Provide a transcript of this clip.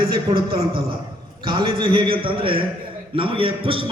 ಕಾಲೇಜೇ ಕೊಡುತ್ತಾ ಅಂತಲ್ಲ. ಕಾಲೇಜು ಹೇಗೆ ಅಂತಂದ್ರೆ ನಮಗೆ ಪುಷ್.